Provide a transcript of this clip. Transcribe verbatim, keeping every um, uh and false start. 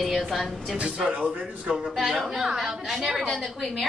Videos on different Just about elevators going up and down? But I don't know about, Yeah, I have a I've never done the Queen Mary.